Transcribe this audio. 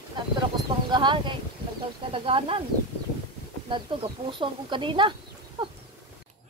Nadto ra ko sa panggahan kay nagkadaganan. Nadto gapuson kong kadina.